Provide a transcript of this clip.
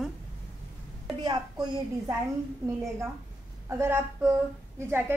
भी आपको ये डिज़ाइन मिलेगा। अगर आप ये जैकेट।